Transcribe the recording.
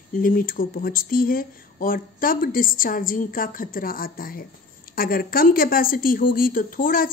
Limit को पहुंचती है और तब डिस्चार्जिंग का खतरा आता है। अगर कम कैपेसिटी होगी तो थोड़ा